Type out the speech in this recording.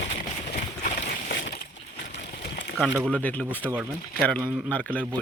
কাণ্ডগুলো দেখলে বুঝতে পারবেন কেরালা নারকেলের।